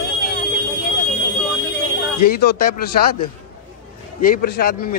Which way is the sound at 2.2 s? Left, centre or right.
Left.